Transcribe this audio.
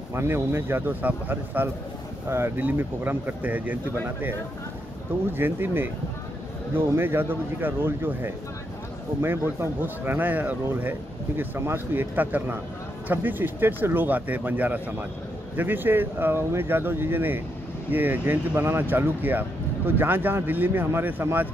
माननीय उमेश जाधव साहब हर साल दिल्ली में प्रोग्राम करते हैं, जयंती बनाते हैं। तो उस जयंती में जो उमेश जाधव जी का रोल जो है वो मैं बोलता हूँ बहुत सराहनीय रोल है, क्योंकि समाज को एकता करना, 26 स्टेट से लोग आते हैं बंजारा समाज। जब से उमेश जाधव जी ने ये जयंती बनाना चालू किया तो जहाँ जहाँ दिल्ली में हमारे समाज।